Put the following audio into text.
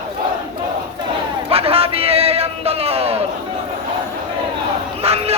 বাধা দিয়ে আন্দোলন। মামলা।